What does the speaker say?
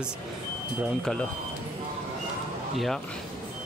Brown color. Yeah.